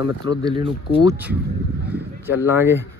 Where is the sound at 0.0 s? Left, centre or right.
Centre.